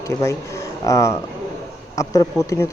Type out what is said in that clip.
ভাই আপনারা প্রতিনিয়ত।